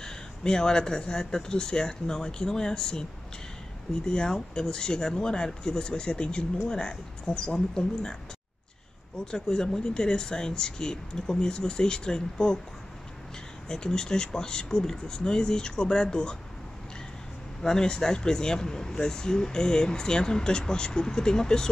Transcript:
Meia hora atrasado, tá tudo certo. Não, aqui não é assim. O ideal é você chegar no horário, porque você vai ser atendido no horário, conforme combinado. Outra coisa muito interessante que no começo você estranha um pouco é que nos transportes públicos não existe cobrador. Lá na minha cidade, por exemplo, no Brasil, você entra no transporte público, tem uma pessoa.